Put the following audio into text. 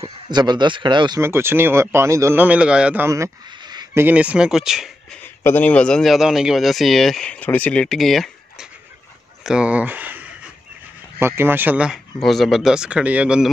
ज़बरदस्त खड़ा है, उसमें कुछ नहीं हुआ। पानी दोनों में लगाया था हमने, लेकिन इसमें कुछ पता नहीं वज़न ज़्यादा होने की वजह से ये थोड़ी सी लिट गई है। तो बाकी माशाल्लाह बहुत ज़बरदस्त खड़ी है गंदम।